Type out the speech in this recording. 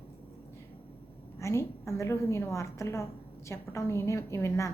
అని అందులో నేను వార్తల్లో చెప్పటం నేనే విన్నాను.